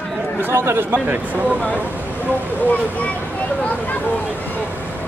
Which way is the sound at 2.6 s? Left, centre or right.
Left.